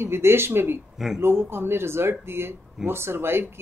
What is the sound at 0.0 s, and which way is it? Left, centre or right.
Speech, right.